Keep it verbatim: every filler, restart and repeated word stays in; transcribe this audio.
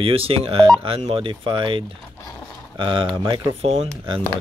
Using an unmodified uh, microphone, unmodified.